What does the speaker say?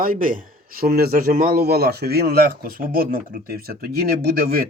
Шайби, щоб не зажимало вала, щоб він легко, свободно крутився. Тоді не буде.